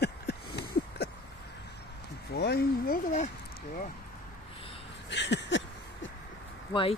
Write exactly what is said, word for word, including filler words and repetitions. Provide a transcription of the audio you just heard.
Fine, look at that. Yeah. Why?